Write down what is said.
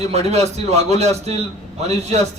मडवी असतील, वाघोले असतील, मनीषजी असतील.